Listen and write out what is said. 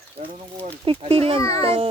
Pigpilan to.